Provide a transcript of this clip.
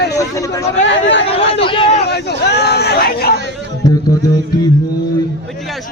দেখা যাক কি হয়।